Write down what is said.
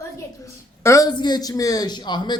Özgeçmiş. Özgeçmiş. Ahmet.